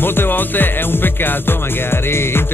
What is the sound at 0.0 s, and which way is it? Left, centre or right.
Speech, left.